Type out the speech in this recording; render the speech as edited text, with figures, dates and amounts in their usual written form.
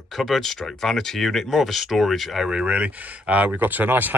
Cupboard stroke vanity unit, more of a storage area really. We've got a nice